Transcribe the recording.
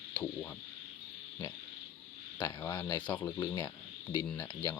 ถูครับ เนี่ย แต่ว่าในซอกลึกๆเนี่ย ดินยัง